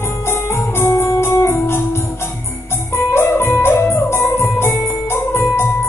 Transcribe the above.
(no speech)